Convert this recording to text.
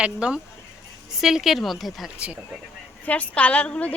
একদম সিল্কের মধ্যে থাকছে। ফার্স্ট কালারগুলো।